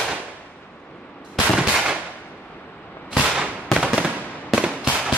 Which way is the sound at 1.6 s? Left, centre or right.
Centre.